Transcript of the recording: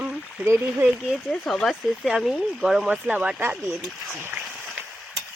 Ready হয়ে গিয়েছে। সবার শেষে আমি গরম মশলা বাটা দিয়ে দিচ্ছি।